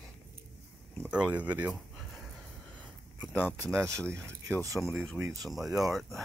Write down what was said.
In the earlier video, put down Tenacity to kill some of these weeds in my yard.